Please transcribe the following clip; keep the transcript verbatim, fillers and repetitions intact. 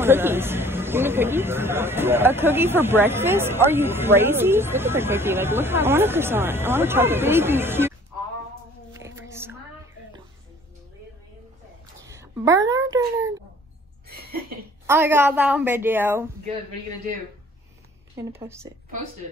Cookies. Do you want a cookie? A cookie for breakfast? Are you crazy? Look at the cookie. Like, look how I want a croissant. I want a chocolate big and cute. Burner. I got that on video. Good. What are you gonna do? I'm gonna post it. Post it.